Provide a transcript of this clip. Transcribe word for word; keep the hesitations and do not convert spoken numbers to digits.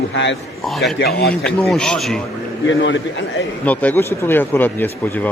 Have that they are authentic. Piękności. You know, the, and, uh, No tego się tutaj akurat nie spodziewałem.